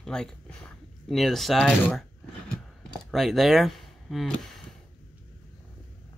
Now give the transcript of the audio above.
Like near the side or right there.